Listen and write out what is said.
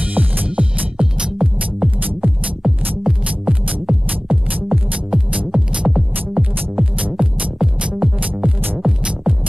(no speech)